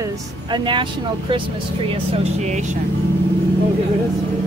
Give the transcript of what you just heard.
Is a National Christmas Tree Association. Oh, there is?